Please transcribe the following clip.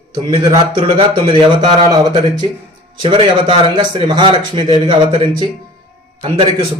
9 రాత్రులుగా 9 అవతారాలు అవతరించి చివరి అవతారంగా శ్రీ మహాలక్ష్మీదేవిగా అవతరించి అందరికీ శుభ.